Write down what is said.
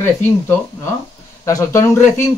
Recinto, ¿no? La soltó en un recinto.